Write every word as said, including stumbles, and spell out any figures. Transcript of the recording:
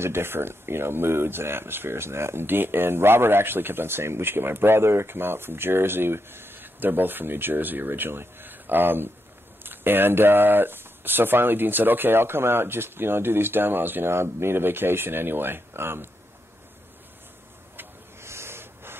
Of different, you know, moods and atmospheres and that. And Dean, and Robert actually kept on saying, we should get my brother to come out from Jersey. They're both from New Jersey originally. Um, and uh, so finally Dean said, okay, I'll come out, just, you know, do these demos. You know, I need a vacation anyway. Um,